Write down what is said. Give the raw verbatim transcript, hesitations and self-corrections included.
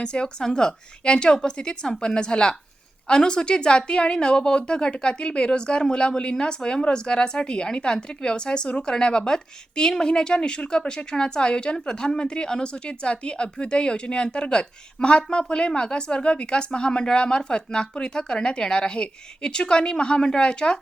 स्वयंसेवक संघ यांच्या उपस्थितीत संपन्न झाला. अनुसूचित जाती आणि नवबौद्ध घटकातील बेरोजगार मुलामुलींना स्वयंरोजगारासाठी आणि तांत्रिक व्यवसाय सुरू करण्याबाबत तीन महिन्याच्या निशुल्क प्रशिक्षणाचं आयोजन प्रधानमंत्री अनुसूचित जाती अभ्युदय योजनेअंतर्गत महात्मा फुले मागासवर्ग विकास महामंडळामार्फत नागपूर इथं करण्यात येणार आहे. इच्छुकांनी महामंडळाच्या.